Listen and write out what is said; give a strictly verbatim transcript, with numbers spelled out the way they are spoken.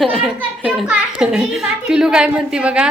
पिलू काय म्हणते बघा.